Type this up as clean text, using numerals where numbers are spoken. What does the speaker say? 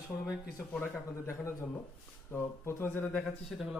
শোরুমের কিছু প্রোডাক্ট আপনাদের দেখানোর জন্য। তো প্রথমে যেটা দেখাচ্ছি সেটা হলো।